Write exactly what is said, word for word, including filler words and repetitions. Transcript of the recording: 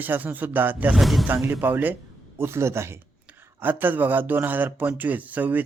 शासनसुद्धा त्यासाठी चांगली पावले उचलत आहे. आत्ताच बघा, दोन हजार पंचवीस सव्वीस.